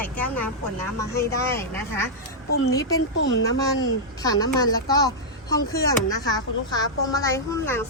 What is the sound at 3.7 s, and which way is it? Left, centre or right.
A woman's voice, centre.